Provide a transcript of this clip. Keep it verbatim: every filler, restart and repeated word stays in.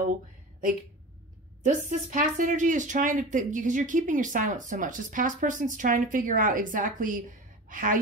Like this, this past energy is trying to, because you're keeping your silence so much. This past person's trying to figure out exactly how